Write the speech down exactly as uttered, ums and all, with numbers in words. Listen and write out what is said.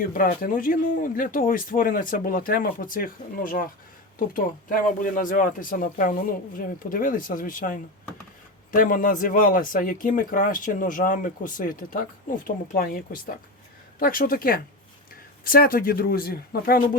Брати ножі, ну, для того і створена ця була тема по цих ножах. Тобто тема буде називатися, напевно, ну, вже ви подивилися, звичайно. Тема називалася "Якими краще ножами косити", так? Ну, в тому плані якось так. Так що таке. Все тоді, друзі. Напевно, буде.